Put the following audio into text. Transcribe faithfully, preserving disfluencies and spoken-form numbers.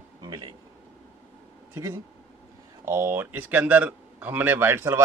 मिलेगी, ठीक है जी। और इसके अंदर हमने वाइट सलवार।